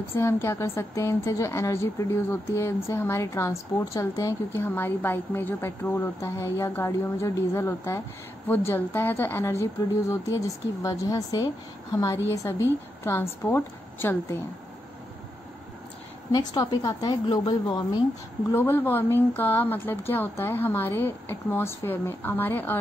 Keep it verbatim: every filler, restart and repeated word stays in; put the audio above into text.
से हम क्या कर सकते हैं, इनसे जो एनर्जी प्रोड्यूस होती है उनसे हमारे ट्रांसपोर्ट चलते हैं, क्योंकि हमारी बाइक में जो पेट्रोल होता है या गाड़ियों में जो डीजल होता है वो जलता है तो एनर्जी प्रोड्यूस होती है, जिसकी वजह से हमारी ये सभी ट्रांसपोर्ट चलते हैं। नेक्स्ट टॉपिक आता है global warming. Global warming का मतलब क्या होता है, हमारे एटमॉस्फेयर में, हमारे।